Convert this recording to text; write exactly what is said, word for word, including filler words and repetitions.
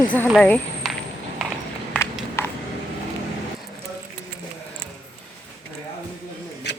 झालाय.